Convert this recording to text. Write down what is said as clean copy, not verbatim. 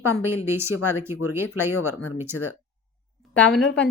പമ്പയിൽ ദേശീയപാതയ്ക്ക് കുറുകെ fly over നിർമ്മിച്ചത്. തവനൂർ.